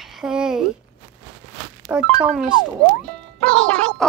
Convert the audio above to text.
Hey, tell me a story.